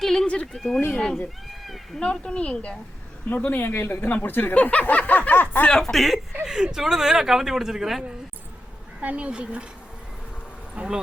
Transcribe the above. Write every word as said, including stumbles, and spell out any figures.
கிழிஞ்சிருக்கு. துணி கிழிஞ்சிருக்கு. இன்னொரு துணி எங்க? இன்னொரு துணி என் கையில் இருக்குது, நான் பிடிச்சிருக்கிறேன். சேஃப்டி சுடுது, நான் கமுத்தி பிடிச்சிருக்கிறேன். தண்ணி ஊற்றிக்கலாம். அவ்வளோ.